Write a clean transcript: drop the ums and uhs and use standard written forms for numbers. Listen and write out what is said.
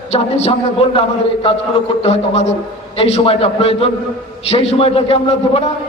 জাতির সামনে বললে আমাদের এই কাজগুলো করতে হয়, আমাদের এই সময়টা প্রয়োজন, সেই সময়টাকে আমরা দেবো না।